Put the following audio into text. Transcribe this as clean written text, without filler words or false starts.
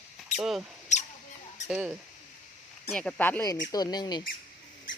เออ เออ เนี่ยก็ตัดเลยนี่ต้นหนึ่งนี่